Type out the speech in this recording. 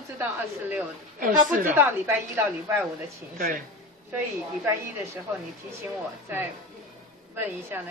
知道26，他不知道礼拜一到礼拜五的情形。对。所以礼拜一的时候，你提醒我再问一下。